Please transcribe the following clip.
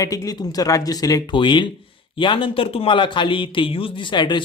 Automatically तुमचं राज्य select होईल. यानंतर तुम्हाला खाली इथे use this address.